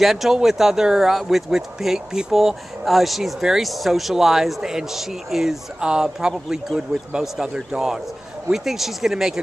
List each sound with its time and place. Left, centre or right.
0.0 s speech: centre